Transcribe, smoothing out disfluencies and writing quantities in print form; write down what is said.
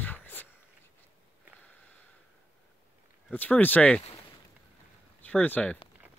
It's pretty safe. It's pretty safe.